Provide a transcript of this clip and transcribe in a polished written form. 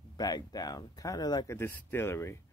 back down, kind of like a distillery.